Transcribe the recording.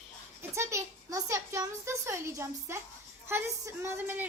Tabi nasıl yapacağımızı da söyleyeceğim size. Hadi malzemeleri.